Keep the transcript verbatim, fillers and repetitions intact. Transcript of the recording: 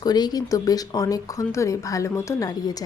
করেই কিন্তু বেশ অনেকক্ষণ ধরে ভালো মতো নাড়িয়ে।